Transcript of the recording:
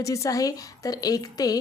गरजेचं आहे? तर 1 ते